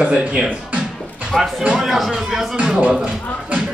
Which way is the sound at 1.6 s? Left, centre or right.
Centre.